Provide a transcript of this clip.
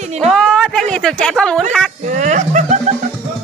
โอ้ยเพลงนี้ถึกใจพ่อหมุนคัก